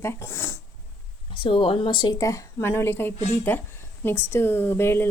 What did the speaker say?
So almost ಐತೆ ಮನೋಲಿ ಕೈಪು ದೀತೆ. Next ಬೇಳೆ.